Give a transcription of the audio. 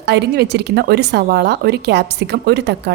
അരിഞ്ഞു വെച്ചിരിക്കുന്ന ഒരു സവാള, ഒരു ക്യാപ്സിക്കം, ഒരു തക്കാളി.